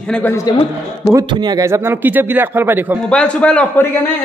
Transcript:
সেনেকুৱা চিষ্টেমত বহুত ধুনীয়া গাইজ। আপোনালোক কিতাপগিলা একফালৰ পৰা দেখুৱাম। মোবাইল চোবাইল অফ কৰি কেনে।